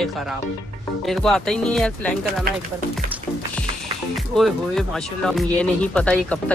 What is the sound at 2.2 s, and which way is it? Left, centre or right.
Speech, right.